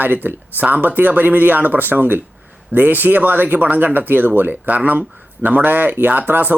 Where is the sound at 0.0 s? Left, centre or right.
Right.